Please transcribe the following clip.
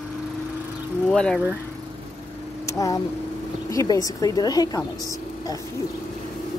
Whatever. He basically did a hate comments. F you.